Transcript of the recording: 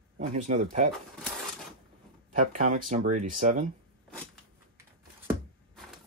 Oh, here's another Pep. Pep Comics number 87.